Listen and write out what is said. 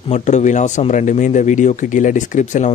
மற்றும் விலாசம் ரெண்டுமே இந்த வீடியோக்கு கீழே டிஸ்கிரிப்ஷனில்.